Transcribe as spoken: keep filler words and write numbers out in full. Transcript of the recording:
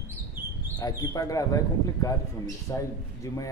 Aqui pra gravar é complicado, família. Sai de manhã.